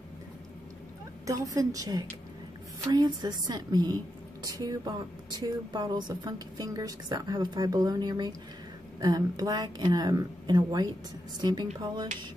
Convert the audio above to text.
Dolphin Chick. Francis sent me two bottles of Funky Fingers because I don't have a Five Below near me. Black and a white stamping polish.